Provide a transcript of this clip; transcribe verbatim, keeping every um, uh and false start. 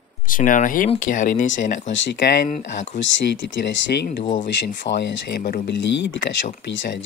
Bismillahirrahmanirrahim. Okay, hari ini saya nak kongsikan uh, kerusi T T Racing Duo version empat yang saya baru beli dekat Shopee saja.